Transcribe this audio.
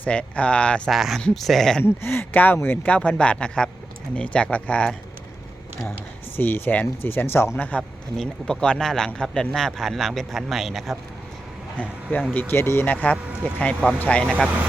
399,000 บาทนะครับ อันนี้จากราคา400,000 420,000นะครับอันนี้อุปกรณ์หน้าหลังครับด้านหน้าผานหลังเป็นผานใหม่นะครับ เครื่องดีเกียร์ดีนะครับที่ให้พร้อมใช้นะครับ